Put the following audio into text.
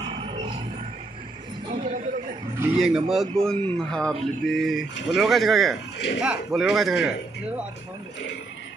Miyeng na magun hap libi. Bolero kai jaga ke? Ha? Bolero kai jaga ke? Bolero.